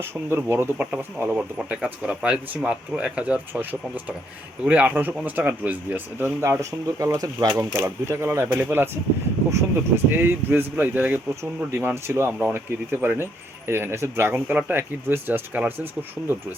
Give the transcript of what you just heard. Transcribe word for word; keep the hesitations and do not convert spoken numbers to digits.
সুন্দর বড় দোপাট্টা পাচ্ছেন, অল ওভার দোপাট্টায় কাজ করা। প্রাইস দিচ্ছি মাত্র এক হাজার ছয়শো পঞ্চাশ টাকা। এগুলি আঠারোশো পঞ্চাশ টাকার ড্রেস দিয়েছে। এটার মধ্যে আরেকটা সুন্দর কালার আছে, ড্রাগন কালার। দুইটা কালার অ্যাভেলেবেল আছে। খুব সুন্দর ড্রেস। এই ড্রেসগুলো ঈদের আগে প্রচণ্ড ডিমান্ড ছিল, আমরা অনেককে দিতে পারিনি। এই দেখেন, এটা ড্রাগন কালারটা, একই dress, just colour change. খুব সুন্দর ড্রেস।